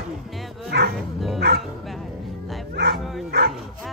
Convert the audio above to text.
Never look back. Life will shortly.